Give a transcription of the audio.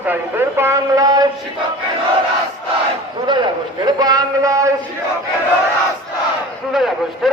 সাইদের বাংলায়, জুলাই আগস্টের বাংলায়, জুলাই আগস্টের।